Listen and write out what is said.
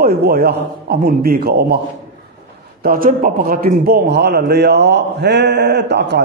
Huai huai a, a hmun bik a awm a. Tah chuan pa pakhatin bawng hal a lei a, hetah a kai.